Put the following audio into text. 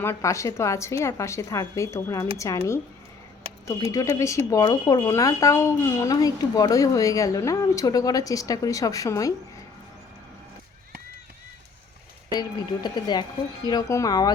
আমার পাশে তো আছোই, আর পাশে থাকবেই তোমরা, আমি জানি। তো ভিডিওটা বেশি বড় করব না, তাও মনে হয় একটু বড়ই হয়ে গেল না, আমি ছোট করার চেষ্টা করি সব সময়। ভিডিওটাতে দেখো কীরকম আওয়াজ।